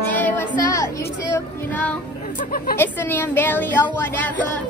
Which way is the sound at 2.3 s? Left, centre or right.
Left.